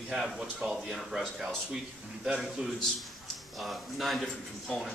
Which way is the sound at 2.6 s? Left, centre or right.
Centre.